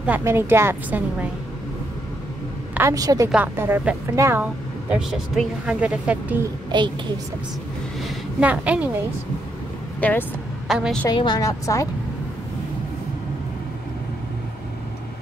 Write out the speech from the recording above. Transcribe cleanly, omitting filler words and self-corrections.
That many deaths anyway. I'm sure they got better, but for now, there's just 358 cases. Now, anyways, I'm going to show you around outside.